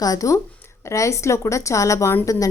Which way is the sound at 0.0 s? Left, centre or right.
Left.